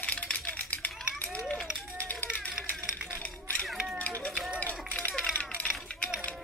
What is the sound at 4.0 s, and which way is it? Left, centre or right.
Run, left.